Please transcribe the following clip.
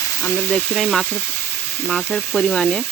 আপনারা দেখছেন এই মাছের পরিমাণে।